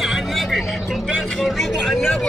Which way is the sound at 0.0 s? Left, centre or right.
Centre.